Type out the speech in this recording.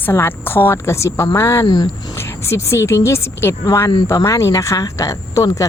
สลัดคอสก็สิประมาณ 14-21 วันประมาณนี้นะคะก็ต้นก็